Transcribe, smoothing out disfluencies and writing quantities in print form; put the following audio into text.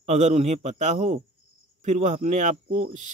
अगर उन्हें पता हो, फिर वह अपने आप को।